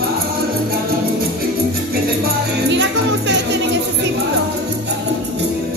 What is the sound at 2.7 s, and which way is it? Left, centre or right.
Music, right.